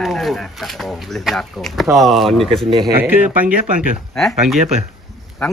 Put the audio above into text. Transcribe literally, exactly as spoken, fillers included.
Tak apa, boleh berlaku. Ha, ni ke sini he. Uncle panggil apa uncle? Eh? Panggil apa?